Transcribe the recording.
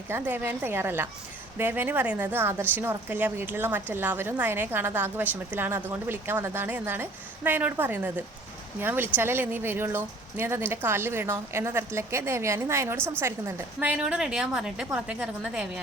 ദേവയാനി തയ്യാറല്ല. ദേവയാനി പറയുന്നത് ആദർശിന് ഉറക്കില്ല, വീട്ടിലുള്ള മറ്റെല്ലാവരും നയനെ കാണാതെ ആകെ വിഷമത്തിലാണ്, അതുകൊണ്ട് വിളിക്കാൻ വന്നതാണ് എന്നാണ് നയനോട് പറയുന്നത്. ഞാൻ വിളിച്ചാലല്ലേ നീ വരുള്ളൂ, നീ എന്താ നിന്റെ കാലിൽ വീണോ എന്ന തരത്തിലൊക്കെ ദേവയാനി നയനോട് സംസാരിക്കുന്നുണ്ട്. നയനോട് റെഡിയാൻ പറഞ്ഞിട്ട് പുറത്തേക്ക് ഇറങ്ങുന്ന ദേവയാനി.